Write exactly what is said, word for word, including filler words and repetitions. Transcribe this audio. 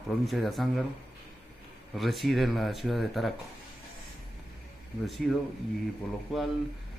Provincia de Azángaro, reside en la ciudad de Taraco. Resido y por lo cual.